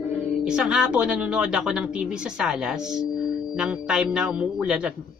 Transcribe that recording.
Isang hapon, nanonood ako ng TV sa salas ng time na umuulan at